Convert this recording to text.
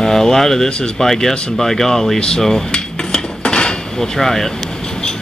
A lot of this is by guess and by golly, so we'll try it.